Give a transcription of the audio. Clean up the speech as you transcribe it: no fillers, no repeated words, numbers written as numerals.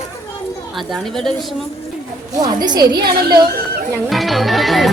അതാണ് ഇവരുടെ വിഷമം. ഓ, അത് ശരിയാണല്ലോ. ഞങ്ങൾ.